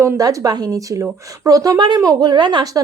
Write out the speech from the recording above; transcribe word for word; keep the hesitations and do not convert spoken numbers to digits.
গোলন্দাজ বাহিনী ছিল। প্রথমবারে মোগলরা নাস্তা।